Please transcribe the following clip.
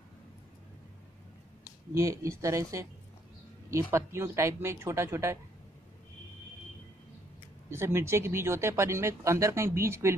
ये इस तरह से ये पत्तियों के टाइप में छोटा छोटा जैसे मिर्चे के बीज होते हैं, पर इनमें अंदर कहीं बीज।